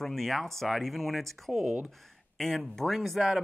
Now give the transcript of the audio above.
from the outside, even when it's cold, and brings that